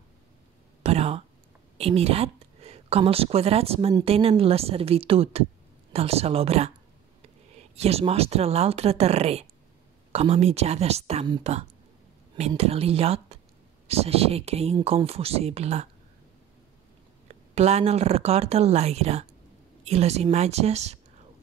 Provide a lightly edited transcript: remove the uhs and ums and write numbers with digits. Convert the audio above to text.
Però he mirat com els quadrats mantenen la servitud del salobrar i es mostra l'altre terrer com a mitjà d'estampa, mentre l'illot s'aixeca inconfusible. Plana el record en l'aire i les imatges.